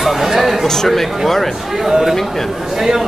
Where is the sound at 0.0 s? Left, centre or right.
Centre.